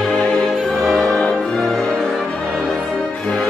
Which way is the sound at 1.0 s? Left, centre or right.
Left.